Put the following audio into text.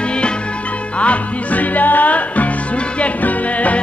Απ' τη ζήλια σου και κλαις.